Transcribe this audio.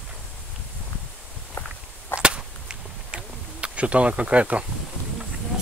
Что-то она какая-то.